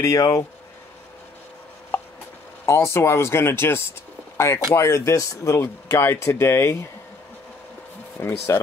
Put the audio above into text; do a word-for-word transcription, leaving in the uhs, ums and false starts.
Video. Also, I was gonna just, I acquired this little guy today. Let me settle.